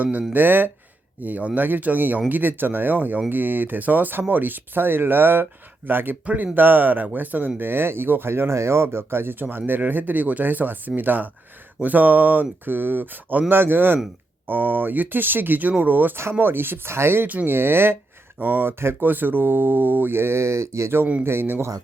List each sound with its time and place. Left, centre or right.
0.0 s speech: right
21.0 s speech: centre
21.2 s speech: right